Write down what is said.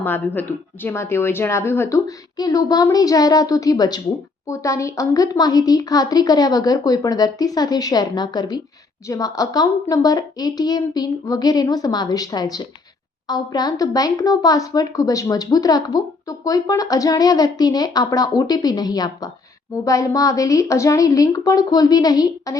આવ્યું હતું, જેમાં તેઓએ જણાવ્યું હતું કે લોભામણી જાહેરાતોથી બચવું, પોતાની અંગત માહિતી ખાતરી કર્યા વગર કોઈપણ વ્યક્તિ સાથે શેર ન કરવી, જેમાં account number, ATM pin વગેરેનો સમાવેશ થાય છે. આ ઉપરાંત બેંકનો પાસવર્ડ ખૂબ જ મજબૂત રાખવો, તો કોઈ પણ અજાણ્યા વ્યક્તિને આપણા ઓટીપી નહીં આપવા, મોબાઈલમાં આવેલી અજાણી લિંક પણ ખોલવી નહીં અને